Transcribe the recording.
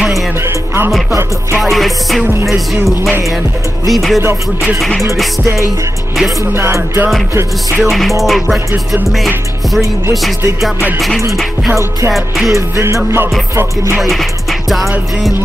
Plan. I'm about to fly as soon as you land. Leave it all for just for you to stay. Yes, I'm not done, 'cause there's still more records to make. Free wishes, they got my genie held captive in the motherfucking lake. Dive in.